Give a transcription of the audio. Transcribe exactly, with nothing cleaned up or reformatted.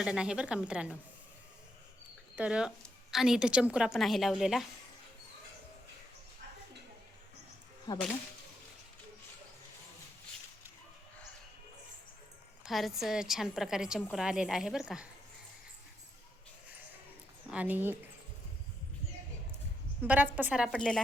Garden आहे बरं का मित्रांनो. तर आणि इथं चमकुरा पण आहे लावलेला, हा बघा, फारच छान प्रकारे चमकुरा आलेला आहे बरं का. आणि बराच पसारा पडलेला.